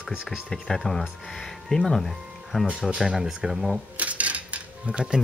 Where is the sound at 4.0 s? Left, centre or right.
Right.